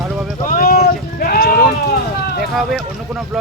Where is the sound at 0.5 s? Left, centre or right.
Left.